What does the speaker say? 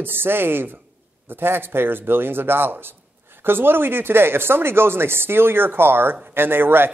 Save the taxpayers billions of dollars. Because what do we do today? If somebody goes and they steal your car and they wreck